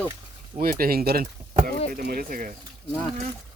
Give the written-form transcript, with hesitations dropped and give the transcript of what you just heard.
ওই একটা হিং ধরেন। না।